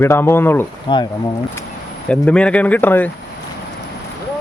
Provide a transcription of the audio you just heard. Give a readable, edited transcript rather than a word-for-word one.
വിടാൻ പോകുന്നുള്ളൂ. എന്ത് മീനൊക്കെയാണ് കിട്ടണത്?